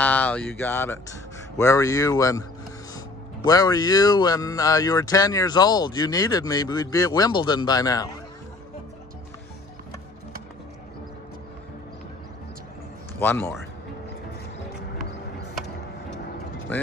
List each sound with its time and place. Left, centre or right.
0.0 s speech: centre
3.4 s speech: centre
13.2 s speech: centre